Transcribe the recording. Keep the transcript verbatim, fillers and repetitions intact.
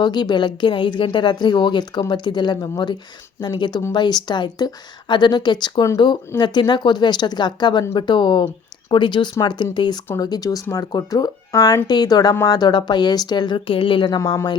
ಹೋಗಿ ಬೆಳಗ್ಗೆ ಐದು ಗಂಟೆ ರಾತ್ರಿಗೆ ಹೋಗಿ ಎತ್ಕೊಂಬತ್ತಿದ್ದೆಲ್ಲ ಮೆಮೊರಿ ನನಗೆ ತುಂಬ ಇಷ್ಟ ಆಯಿತು. ಅದನ್ನು ಕೆಚ್ಕೊಂಡು ತಿನ್ನೋಕೆ ಹೋದ್ವಿ. ಅಷ್ಟೊತ್ತಿಗೆ ಅಕ್ಕ ಬಂದುಬಿಟ್ಟು, ಕೊಡಿ ಜ್ಯೂಸ್ ಮಾಡ್ತೀನಿ, ಇಸ್ಕೊಂಡೋಗಿ ಜ್ಯೂಸ್ ಮಾಡಿಕೊಟ್ರು. ಆಂಟಿ, ದೊಡ್ಡಮ್ಮ, ದೊಡ್ಡಪ್ಪ ಎಷ್ಟು ಹೇಳಿದ್ರು ಕೇಳಲಿಲ್ಲ ನಮ್ಮ ಮಾಮ.